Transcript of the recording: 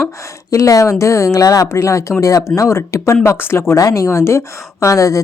இல்லை வந்து எங்களால் அப்படிலாம் வைக்க முடியாது அப்படின்னா ஒரு டிஃபன் பாக்ஸில் கூட நீங்கள் வந்து அந்த